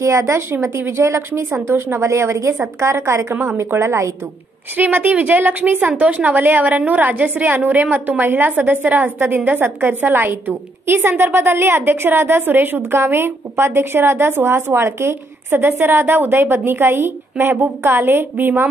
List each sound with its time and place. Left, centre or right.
0.0 s speech: right
0.5 s a woman's voice: right
4.7 s a woman's voice: right
12.9 s a woman's voice: right